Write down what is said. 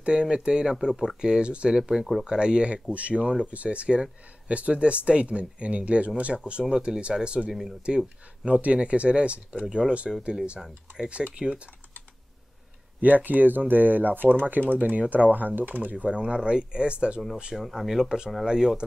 STMT dirán, pero ¿por qué eso? Ustedes le pueden colocar ahí ejecución, lo que ustedes quieran. Esto es de statement en inglés, uno se acostumbra a utilizar estos diminutivos. No tiene que ser ese, pero yo lo estoy utilizando. Execute. Y aquí es donde la forma que hemos venido trabajando como si fuera un array, esta es una opción. A mí en lo personal hay otra.